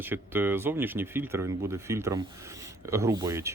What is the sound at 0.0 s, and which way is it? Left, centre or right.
Speech, centre.